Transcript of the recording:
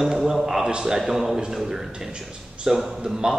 That well, obviously I don't always know their intentions. So the